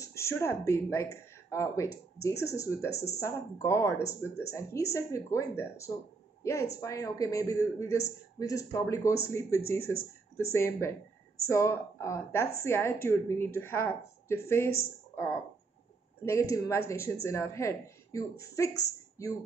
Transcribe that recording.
Should have been like, wait, Jesus is with us, the Son of God is with us, and he said we're going there. So yeah, it's fine. Okay, maybe we'll just probably go sleep with Jesus the same bed. So that's the attitude we need to have to face negative imaginations in our head. You